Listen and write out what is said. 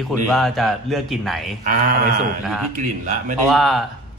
คุณว่าจะเลือกกลิ่นไหนเอาไปสูบนะฮะ อยู่ที่กลิ่นละไม่ เพราะว่า